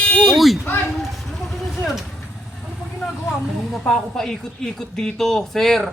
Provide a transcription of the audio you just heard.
Uy! Ay! Ano ba ganyan, sir? Ano ba ginagawa mo? Kanina pa ako paikot-ikot dito, sir.